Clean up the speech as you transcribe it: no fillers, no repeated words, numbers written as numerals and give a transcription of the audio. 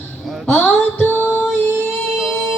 অতএব।